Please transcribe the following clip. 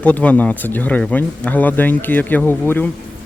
По 12 гривень, гладенькі, як я говорю.